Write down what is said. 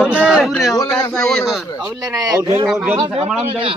और।